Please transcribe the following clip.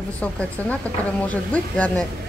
Высокая цена, которая может быть в данной.